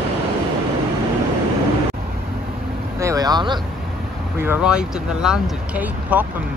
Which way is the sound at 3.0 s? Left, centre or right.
Centre.